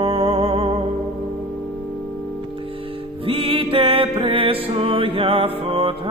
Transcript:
Vite preso y azotado.